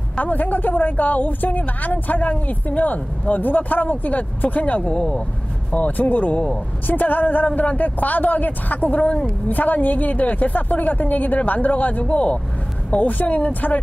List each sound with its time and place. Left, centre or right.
0.2 s a woman's voice: left
4.8 s speech: left
5.7 s a woman's voice: left
12.1 s speech: left
12.9 s a woman's voice: left